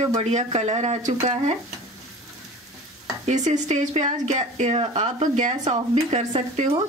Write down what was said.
बढ़िया कलर आ चुका है। इस स्टेज पे आज आप गैस ऑफ भी कर सकते हो।